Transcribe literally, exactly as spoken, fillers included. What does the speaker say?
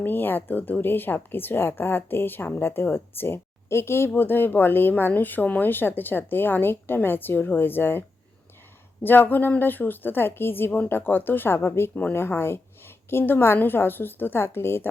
আমি এত দূরে সব কিছু একা হাতে সামলাতে হচ্ছে। একেই বোধহয় বলে মানুষ সময়ের সাথে সাথে অনেকটা ম্যাচিওর হয়ে যায়। যখন আমরা সুস্থ থাকি জীবনটা কত স্বাভাবিক মনে হয়, কিন্তু মানুষ অসুস্থ থাকলে।